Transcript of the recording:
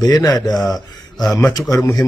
Yana da matuƙar muhimmanci.